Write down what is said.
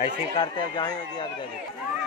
ऐसे करते जाए जी आगे।